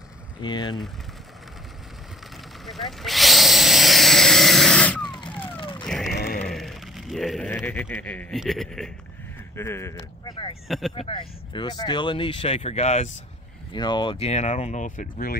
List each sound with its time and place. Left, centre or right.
0.4 s speech: centre
2.6 s drill: centre
5.0 s vehicle: centre
5.3 s vehicle: centre
5.6 s vehicle: centre
5.9 s a sound: centre
6.1 s a sound: left
6.4 s speech: centre; by 15.3 s left